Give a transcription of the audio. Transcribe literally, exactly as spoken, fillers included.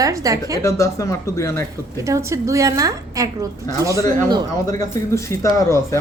দেখেন, এটা আছে মাত্র দুই আনা এক রত্তি। এটা হচ্ছে দুই আনা এক রত্তি। হ্যাঁ, আমাদের আমাদের কাছে কিন্তু সীতাহারও আছে।